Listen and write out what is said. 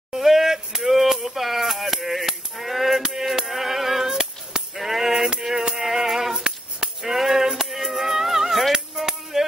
Let nobody turn me around, turn me around, turn me around. Ain't gonna let.